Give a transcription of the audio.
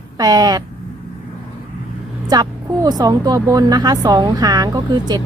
8 จับคู่ 2 ตัวบนนะคะ 2 หางก็คือ